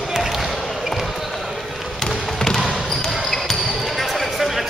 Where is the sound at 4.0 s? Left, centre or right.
Centre.